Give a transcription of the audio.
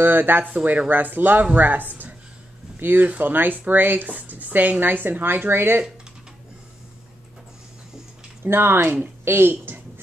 Good. That's the way to rest. Love rest. Beautiful. Nice breaks. Staying nice and hydrated. 9, 8,